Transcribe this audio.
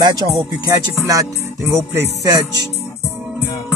Match. I hope you catch. If not, then go play fetch. Yeah.